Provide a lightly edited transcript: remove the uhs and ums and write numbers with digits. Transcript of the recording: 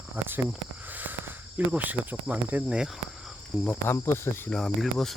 아침 7시가 조금 안 됐네요. 뭐 밤버섯이나 밀버섯.